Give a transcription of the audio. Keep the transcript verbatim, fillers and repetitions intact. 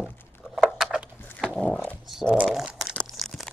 All right, so.